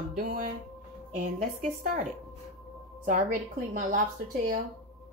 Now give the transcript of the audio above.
I'm doing, and let's get started. So I already cleaned my lobster tail.